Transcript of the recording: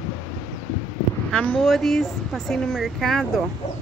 Amores, passei no mercado, ó.